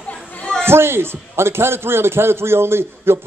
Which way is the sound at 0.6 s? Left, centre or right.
Right.